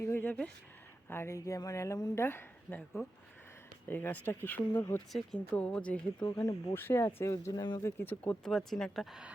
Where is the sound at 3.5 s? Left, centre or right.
Left.